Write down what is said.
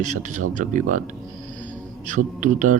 সাথে ঝগড়া বিবাদ, শত্রুতার।